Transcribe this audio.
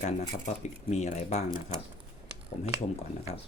กันนะครับว่ามีอะไรบ้างนะครับ ผมให้ชมก่อนนะครับ